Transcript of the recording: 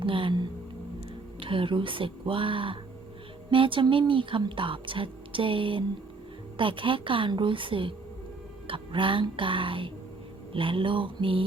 งัน เธอรู้สึกว่า แม้จะไม่มีคำตอบชัดเจน แต่แค่การรู้สึกกับร่างกายและโลกนี้